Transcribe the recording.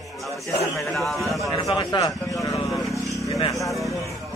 Tapos yun, sir, may dala kang ano, Meron pa ako isa, pero yun na.